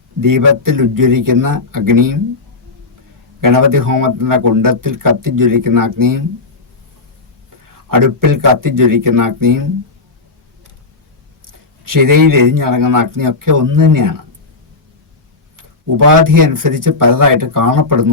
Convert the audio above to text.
ദീപത്തിൽ ഉജ്ജ്വലിക്കുന്ന അഗ്നിയും ഗണപതി ഹോമത്തിന്റെ കുണ്ടത്തിൽ കത്തിജ്വലിക്കുന്ന അഗ്നിയും അടുപ്പിൽ കത്തിജ്വലിക്കുന്ന അഗ്നിയും ചിതയിൽ എരിഞ്ഞിറങ്ങുന്ന അഗ്നിയൊക്കെ ഒന്ന് തന്നെയാണ്. ഉപാധി അനുസരിച്ച് പലതായിട്ട് കാണപ്പെടുന്നു.